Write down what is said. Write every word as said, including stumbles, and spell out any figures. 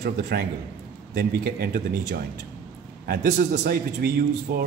Of the triangle, then we can enter the knee joint. And this is the site which we use for.